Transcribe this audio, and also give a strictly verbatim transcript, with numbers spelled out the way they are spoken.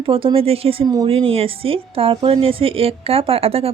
প্রথমে দেখিয়েছি মুড়ি নিয়ে এসেছি, তারপরে নিয়েছি এক কাপ আর আধা কাপ।